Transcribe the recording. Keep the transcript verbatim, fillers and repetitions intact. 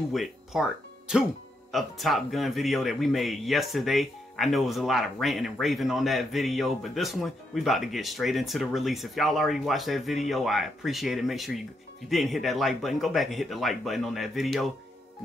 With part two of the Top Gun video that we made yesterday. I know it was a lot of ranting and raving on that video, but this one, we about to get straight into the release. If y'all already watched that video, I appreciate it. Make sure you, if you didn't hit that like button, go back and hit the like button on that video.